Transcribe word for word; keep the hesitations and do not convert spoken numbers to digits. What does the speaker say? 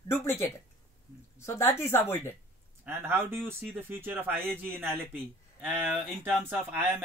Duplicated. So that is avoided. And how do you see the future of I A G in Alleppey uh, in terms of I M?